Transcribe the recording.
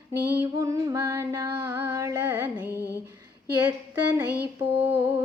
நீ உன் மணாளனை எத்தனை.